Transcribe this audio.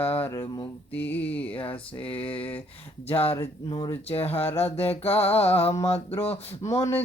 মুক্তি আছে। যার নূর চেহারা দেখা মাত্র মন।